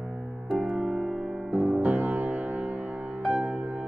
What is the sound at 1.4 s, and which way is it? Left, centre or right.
Music, right.